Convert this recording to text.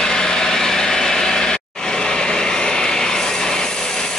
(no speech)